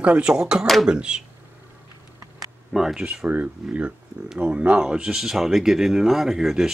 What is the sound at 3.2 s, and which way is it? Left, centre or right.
Speech, right.